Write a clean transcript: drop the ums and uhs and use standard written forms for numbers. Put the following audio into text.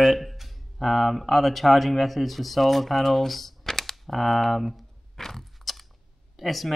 Other charging methods for solar panels, SMA.